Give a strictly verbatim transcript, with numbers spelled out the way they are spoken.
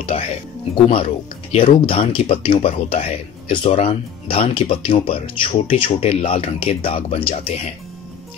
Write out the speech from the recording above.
होता है। गुमा रोग, यह रोग धान की पत्तियों पर होता है। इस दौरान धान की पत्तियों पर छोटे छोटे लाल रंग के दाग बन जाते हैं।